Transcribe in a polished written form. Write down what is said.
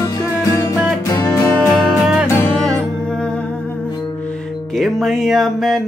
शुक्र मैं कहना कि मैया मैं।